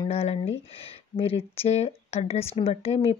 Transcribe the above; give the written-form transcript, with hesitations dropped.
ఉండాలండి. మీరు ఇచ్చే అడ్రస్ని బట్టే మీ.